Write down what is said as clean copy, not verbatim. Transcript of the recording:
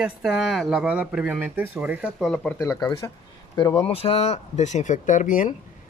Ya está lavada previamente su oreja, toda la parte de la cabeza, pero vamos a desinfectar bien.